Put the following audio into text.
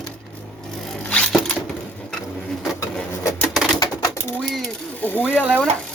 อุ้ยโอ้โหอะไรวะน่ะ